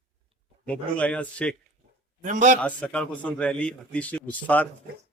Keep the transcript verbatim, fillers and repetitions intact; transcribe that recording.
Bablu Ayaz Shaikh. Member. आज सकाळपासून rally अतिशय उत्साहात.